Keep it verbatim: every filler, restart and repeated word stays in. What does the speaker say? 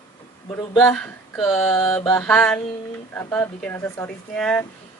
Berubah ke bahan apa, bikin aksesorisnya.